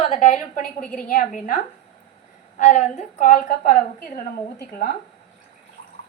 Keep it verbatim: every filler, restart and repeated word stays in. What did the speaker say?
அதை டைலூட் பண்ணி குடிக்கிறீங்க அப்படின்னா அதில் வந்து கால் கப் அளவுக்கு இதில் நம்ம ஊற்றிக்கலாம்.